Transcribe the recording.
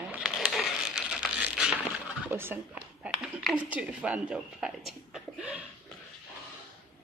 我想拍拍，我煮饭就拍这个。